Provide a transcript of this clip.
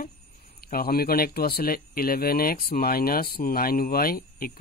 সমীকৰণ 1টো আছিলে 11x minus 9y।